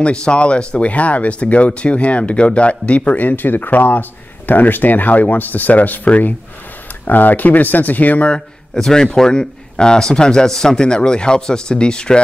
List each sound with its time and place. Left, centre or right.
0.0 s speech: centre
8.7 s a man's voice: centre